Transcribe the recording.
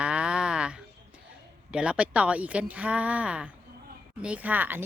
เดี๋ยวเราไปต่ออีกกันค่ะ นี่ค่ะ อันนี้